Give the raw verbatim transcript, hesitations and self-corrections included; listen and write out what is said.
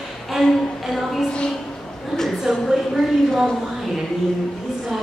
And, and obviously, Leonard, so what, where do you draw the line? I mean, these guys.